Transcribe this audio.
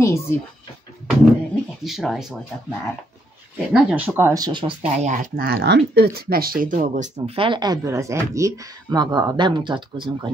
Nézzük, miket is rajzoltak már. Nagyon sok alsós osztály járt nálam, 5 mesét dolgoztunk fel, ebből az egyik maga a Bemutatkozunk a